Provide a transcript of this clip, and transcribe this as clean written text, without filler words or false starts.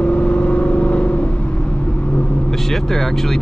The shifter actually